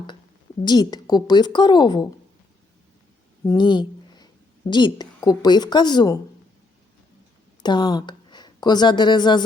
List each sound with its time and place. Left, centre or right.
0.6 s a woman's voice: centre
3.4 s a sound: centre
4.6 s a woman's voice: centre
7.6 s a woman's voice: centre